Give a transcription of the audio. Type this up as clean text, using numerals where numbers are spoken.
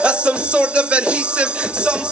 That's some sort of adhesive, some.